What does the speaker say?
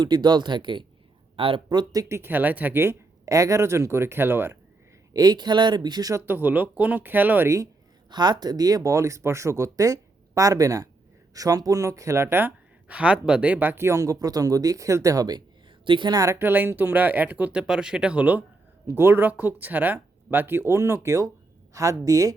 দুটি দল থাকে আর প্রত্যেকটি খেলায় থাকে 11 জন করে খেলোয়াড়। এই খেলার বিশেষত্ব হলো কোনো খেলোয়াড়ই হাত দিয়ে বল স্পর্শ করতে পারবে না। সম্পূর্ণ খেলাটা হাত বাদে বাকি অঙ্গ প্রত্যঙ্গ দিয়ে খেলতে হবে। তো এখানে আরেকটা লাইন তোমরা অ্যাড করতে পারো, সেটা হলো গোলরক্ষক ছাড়া বাকি অন্য কেউ হাত দিয়ে।